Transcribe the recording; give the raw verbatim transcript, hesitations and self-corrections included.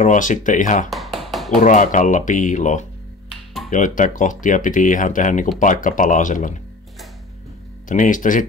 Sitten ihan urakalla piiloon. Joitain kohtia piti ihan tehdä niinku paikkapalasella. Mutta niistä sitten.